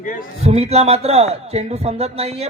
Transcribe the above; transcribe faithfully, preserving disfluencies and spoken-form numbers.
सुमितला मात्र चेंडू समजत नाहीये.